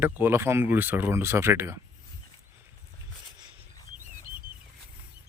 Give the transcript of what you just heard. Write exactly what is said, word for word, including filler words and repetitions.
కోళ్ళ ఫామ్ కూడా ఇస్తాడు రెండు సపరేట్గా.